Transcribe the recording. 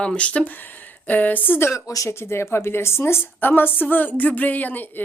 Kullanmıştım. Siz de o şekilde yapabilirsiniz. Ama sıvı gübreyi yani.